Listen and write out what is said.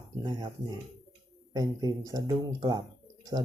นะครับนี่ เป็นพิมพ์สะดุ้งกลับ